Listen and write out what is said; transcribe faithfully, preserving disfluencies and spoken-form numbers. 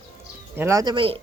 เดี๋ยวเราจะไป